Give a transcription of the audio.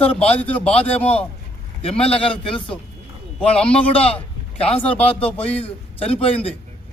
బాధితులు బాధ ఏమో ఎమ్మెల్యే గారికి తెలుసు. వాళ్ళ అమ్మ కూడా క్యాన్సర్ బాధతో పోయి చనిపోయింది.